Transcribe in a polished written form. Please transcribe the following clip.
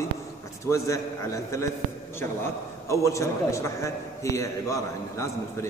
راح تتوزع على ثلاث شغلات. أول شغله راح نشرحها هي عبارة عن لازم الفريق.